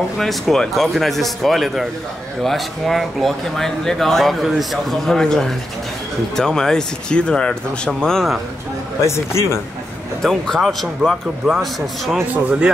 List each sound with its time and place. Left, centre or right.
0.2 s speech: centre
9.0 s speech: left
10.2 s speech: centre
12.4 s speech: centre